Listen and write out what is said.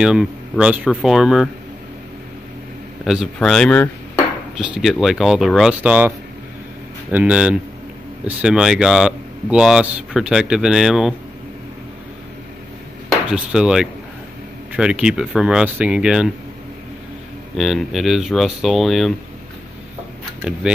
Rust Reformer as a primer, just to get like all the rust off, and then a semi-gloss protective enamel just to like try to keep it from rusting again. And it is Rust-Oleum.